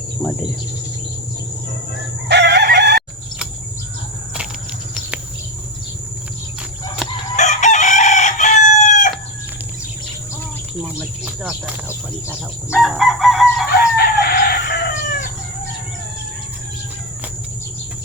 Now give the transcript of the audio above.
Madi.